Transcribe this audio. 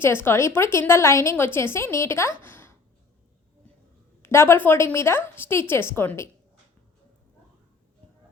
చేసుకోవాలి. ఇప్పుడు కింద లైనింగ్ వచ్చేసి నీట్గా డబల్ ఫోల్డింగ్ మీద స్టిచ్ చేసుకోండి.